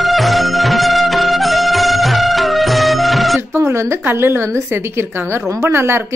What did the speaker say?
சிற்பங்கள் வந்து கல்லுல வந்து செதுக்கியிருக்காங்க. ரொம்ப நல்லா இருக்கு.